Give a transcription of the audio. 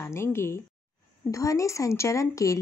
जानेंगे ध्वनि संचरण के।